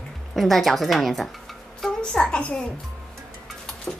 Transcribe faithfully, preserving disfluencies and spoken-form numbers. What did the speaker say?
为什么他的脚是这种颜色？棕色，但是。